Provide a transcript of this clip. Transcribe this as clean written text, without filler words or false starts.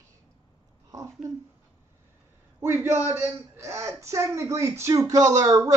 Hoffman. We've got an technically two-color